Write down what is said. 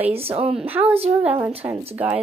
How was your Valentine's, guys?